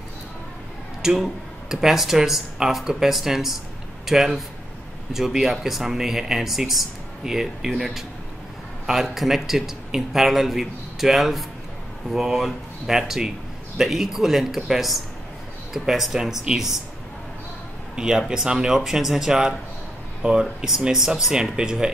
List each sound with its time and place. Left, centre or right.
1.0 s speech: centre
17.9 s speech: centre